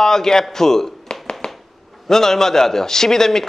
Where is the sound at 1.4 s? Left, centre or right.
Centre.